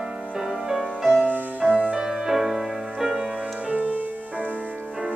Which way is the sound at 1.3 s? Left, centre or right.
Right.